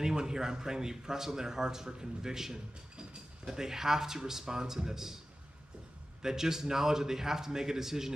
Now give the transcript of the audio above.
Anyone here, I'm praying that you press on their hearts for conviction, that they have to respond to this, that just knowledge that they have to make a decision.